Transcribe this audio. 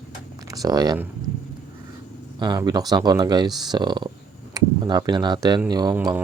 So ayan. Binuksan ko na guys. So hanapin na natin yung mga